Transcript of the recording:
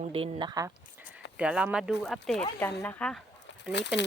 ดินนะคะ เดี๋ยวเรามาดูอัปเดตกันนะคะ อันนี้เป็น